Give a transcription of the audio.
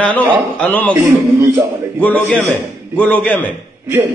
A nɔma golo gɛmɛ, golo gɛmɛ.